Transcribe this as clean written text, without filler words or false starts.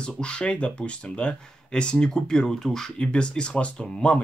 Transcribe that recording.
ушей, допустим, да, если не купируют уши и с хвостом, мама.